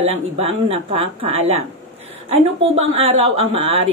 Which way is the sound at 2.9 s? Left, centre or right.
Right.